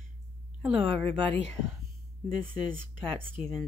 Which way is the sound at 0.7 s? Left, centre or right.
Right.